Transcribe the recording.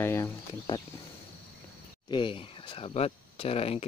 Yang keempat. Oke, sahabat, cara yang